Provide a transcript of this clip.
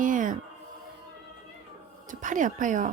저 팔이 아파요.